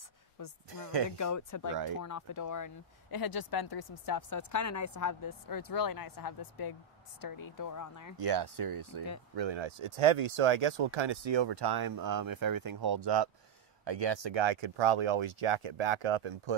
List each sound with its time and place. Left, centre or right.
0.7 s speech: right
1.1 s speech: left
8.3 s speech: right
9.3 s speech: right